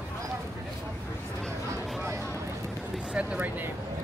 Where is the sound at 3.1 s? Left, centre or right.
Right.